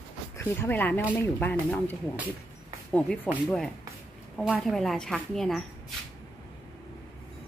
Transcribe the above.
คือถ้าเวลาแม่อ้อมไม่อยู่บ้านนะแม่อ้อมจะห่วงพี่ฝนด้วย เพราะว่าถ้าเวลาชักเนี่ยนะ